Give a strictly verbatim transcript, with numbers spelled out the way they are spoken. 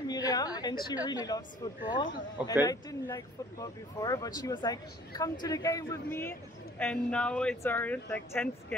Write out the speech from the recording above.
Miriam, and she really loves football. Okay. And I didn't like football before, but she was like, "Come to the game with me." And now it's our like tenth game.